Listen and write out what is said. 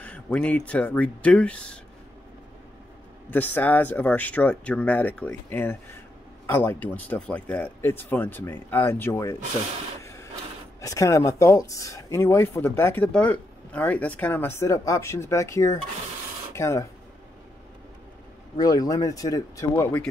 We need to reduce the size of our strut dramatically, and I like doing stuff like that. It's fun to me. I enjoy it. So that's kind of my thoughts anyway for the back of the boat. All right, that's kind of my setup options back here. Kind of really limited it to what we could